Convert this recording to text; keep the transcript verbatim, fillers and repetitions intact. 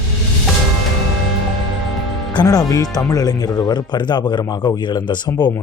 கனடாவில் தமிழ் இளைஞர் ஒருவர் பரிதாபகரமாக உயிரிழந்த சம்பவம்.